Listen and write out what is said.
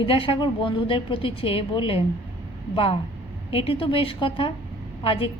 বিদ্যাসাগর বন্ধুদের প্রতি চেয়ে বললেন, বা, এটি তো বেশ কথা। আজ।